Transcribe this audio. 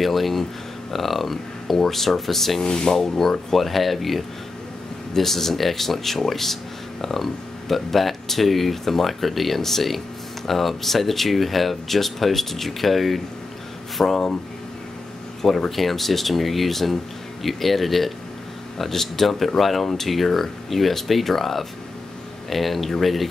Milling or surfacing, mold work, what have you, this is an excellent choice. But back to the MicroDNC. Say that you have just posted your code from whatever CAM system you're using, you edit it, just dump it right onto your USB drive, and you're ready to